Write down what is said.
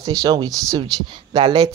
With Suj that let.